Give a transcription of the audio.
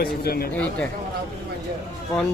এইটা।